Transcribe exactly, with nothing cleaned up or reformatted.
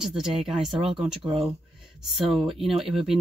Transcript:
Of the day, guys, they're all going to grow. So, you know, it would be